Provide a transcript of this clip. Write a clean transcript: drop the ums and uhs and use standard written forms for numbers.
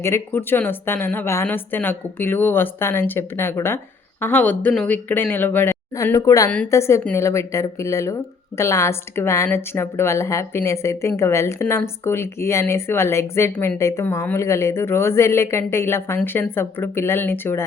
దగ్గరే కూర్చొని వస్తానన్న, వ్యాన్ వస్తే నాకు పిలువు వస్తానని చెప్పినా కూడా ఆహా వద్దు నువ్వు ఇక్కడే నిలబడ, నన్ను కూడా అంతసేపు నిలబెట్టారు పిల్లలు. ఇంకా లాస్ట్కి వ్యాన్ వచ్చినప్పుడు వాళ్ళ హ్యాపీనెస్ అయితే ఇంకా వెళ్తున్నాం స్కూల్కి అనేసి వాళ్ళ ఎగ్జైట్మెంట్ అయితే మామూలుగా లేదు. రోజు వెళ్ళే కంటే ఇలా ఫంక్షన్స్ అప్పుడు పిల్లల్ని చూడాలి.